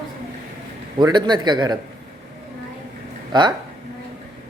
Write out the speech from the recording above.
ओरडत नाहीत का घरात? आ?